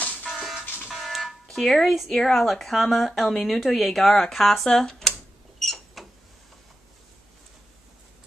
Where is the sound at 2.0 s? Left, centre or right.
Centre.